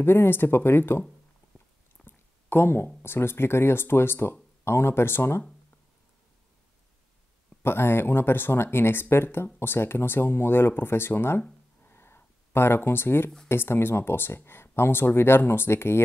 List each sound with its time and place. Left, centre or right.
0.0 s speech: left
2.0 s a sound: left
3.0 s speech: left
7.6 s speech: left
11.9 s a sound: left
13.5 s speech: left